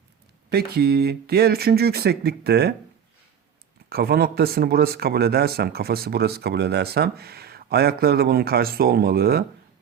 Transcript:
Peki diğer üçüncü yükseklikte kafa noktasını burası kabul edersem, kafası burası kabul edersem ayakları da bunun karşısı olmalı.